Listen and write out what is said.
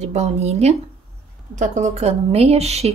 De baunilha. Vou tá colocando meia xícara.